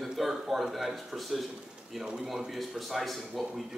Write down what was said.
The third part of that is precision. You know, we want to be as precise in what we do.